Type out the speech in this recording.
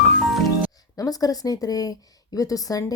ನಮಸ್ಕಾರ ಸ್ನೇಹಿತರೆ, ಇವತ್ತು ಸಂಡೇ.